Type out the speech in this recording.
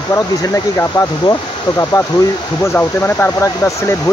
পাৰত গৈছিল নেকি গা পা ধুব। তো গা পা ধুব যাওঁতে মানে তাৰ পৰা কিবা শ্লেপ হৈ।